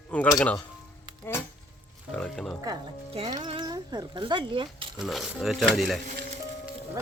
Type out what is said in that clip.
കളക്കണോ? കളക്കണോ? കളക്കാൻ നിർബന്ധമില്ല. ആണോ? വെച്ചാൽ മതിയല്ലേ?